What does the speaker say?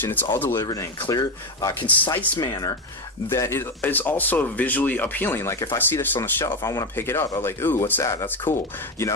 And it's all delivered in a clear, concise manner that it is also visually appealing. Like if I see this on the shelf, I want to pick it up. I'm like, ooh, what's that? That's cool.